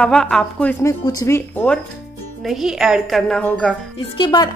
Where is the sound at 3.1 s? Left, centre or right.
Centre.